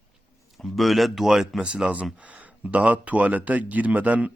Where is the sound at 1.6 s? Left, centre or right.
Right.